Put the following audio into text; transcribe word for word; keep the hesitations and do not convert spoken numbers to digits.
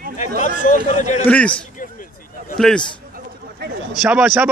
Please, please. शाबाश, शाबाश।